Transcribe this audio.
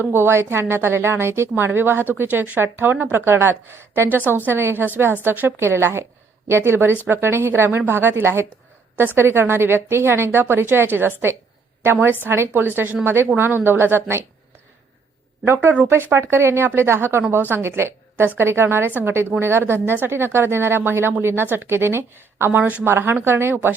गोवा येथे आणण्यात आलेल्या अनैतिक मानवी वाहतुकीच्या 158 प्रकरणात त्यांच्या संस्थेने यशस्वी हस्तक्षेप केलेला आहे. यातील बरीच प्रकरणे ही ग्रामीण भागातील आहेत. तस्करी करणारी व्यक्ती ही अनेकदा परिचयाचीच असते, त्यामुळे स्थानिक पोलीस स्टेशनमध्ये गुन्हा नोंदवला जात नाही. डॉक्टर रुपेश पाटकर यांनी आपले दाहक अनुभव सांगितले. तस्करी करणारे संघटित गुन्हेगार धंद्यासाठी नकार देणाऱ्या महिला मुलींना चटके देणे, अमानुष मारहाण करणे, उपाशी.